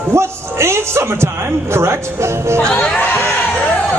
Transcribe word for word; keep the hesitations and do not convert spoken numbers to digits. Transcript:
What's it's summertime, correct?